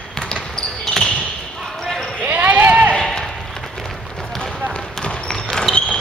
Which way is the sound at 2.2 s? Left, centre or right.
Right.